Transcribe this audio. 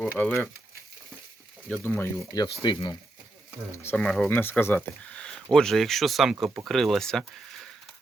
Але я думаю, я встигну саме головне сказати. Отже, якщо самка покрилася